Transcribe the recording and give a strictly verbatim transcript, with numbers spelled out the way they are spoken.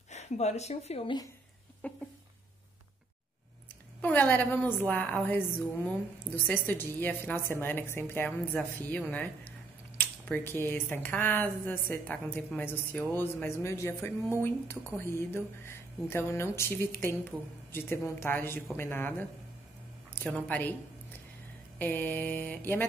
Bora assistir um filme. Bom, galera, vamos lá ao resumo do sexto dia, final de semana, que sempre é um desafio, né? Porque você tá em casa, você tá com um tempo mais ocioso, mas o meu dia foi muito corrido, então eu não tive tempo de ter vontade de comer nada, que eu não parei. É... E a minha